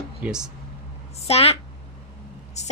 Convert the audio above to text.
Yes. สะ